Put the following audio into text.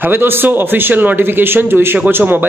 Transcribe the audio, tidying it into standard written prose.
હવે દોસ્તો, official notification જોઈ શકો છો મોબાઈલ.